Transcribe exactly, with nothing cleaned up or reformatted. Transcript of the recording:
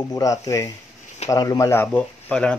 Nabubura to eh. Parang lumalabo. Parang.